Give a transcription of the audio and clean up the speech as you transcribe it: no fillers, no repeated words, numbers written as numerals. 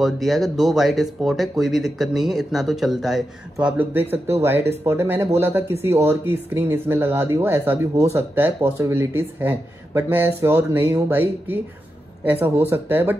दिया है, दो वाइट स्पॉट है, कोई भी दिक्कत नहीं है, इतना तो चलता है। तो आप लोग देख सकते हो वाइट स्पॉट है। मैंने बोला था किसी और की स्क्रीन इसमें लगा दी हो, ऐसा भी हो सकता है, पॉसिबिलिटीज हैं, बट मैं श्योर नहीं हूँ भाई कि ऐसा हो सकता है। बट।